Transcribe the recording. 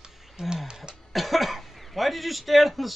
Why did you stand on the